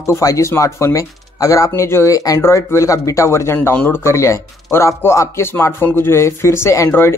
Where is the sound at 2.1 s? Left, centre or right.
Left.